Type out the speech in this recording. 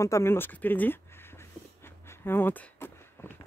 Вон там немножко впереди. Вот.